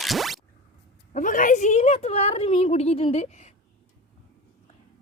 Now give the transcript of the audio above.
അപ്പൊ ഗൈസ്, ഇതിനകത്ത് വേറൊരു മീൻ കുടുങ്ങിയിട്ടുണ്ട്.